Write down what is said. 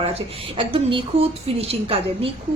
আছে, একদম নিখুঁত ফিনিশিং কাজের, নিখুঁত।